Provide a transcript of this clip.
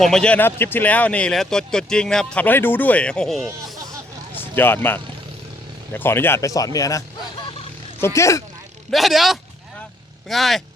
ผมมาเยอะนะครับคลิปที่แล้วนี่แหละตัวจริงนะครับขับรถให้ดูด้วยโอ้โห สุดยอดมาก เดี๋ยวขออนุญาตไปสอนเมียนะ สมคิดเดี๋ยวเดี๋ยว เป็นไง